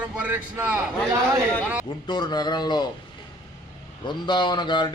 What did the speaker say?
పరిరక్షణ. గుంటూరు నగరంలో బృందావన గార్డెన్.